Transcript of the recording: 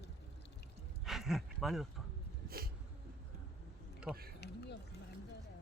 많이 덥다. 더.